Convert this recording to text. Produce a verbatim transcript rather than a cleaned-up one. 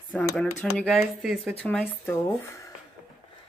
So I'm gonna turn you guys this way to my stove.